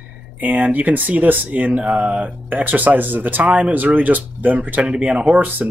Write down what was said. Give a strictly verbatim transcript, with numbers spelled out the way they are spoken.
And you can see this in uh, the exercises of the time. It was really just them pretending to be on a horse and